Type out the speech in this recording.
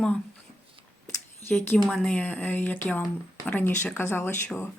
Які в мене, як я вам раніше казала, що